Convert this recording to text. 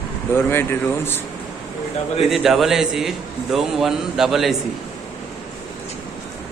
Dormitory rooms. ఇది double AC, dome 1 double AC.